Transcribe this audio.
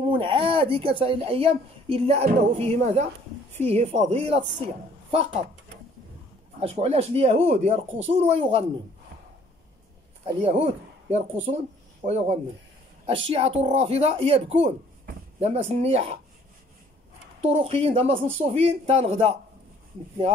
عادي كسائر الأيام، إلا أنه فيه ماذا؟ فيه فضيلة الصيام فقط. أشكو علاش اليهود يرقصون ويغنون، اليهود يرقصون ويغنون، الشيعة الرافضة يبكون لما النياحة، الطرقيين دما الصوفيين تنغدا.